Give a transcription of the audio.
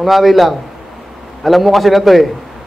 Kunwari lang. Alam mo kasi na to eh.